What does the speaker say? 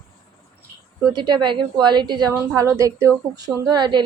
প্রতিটা ব্যাগের কোয়ালিটি যেমন ভালো, দেখতেও খুব সুন্দর। আর।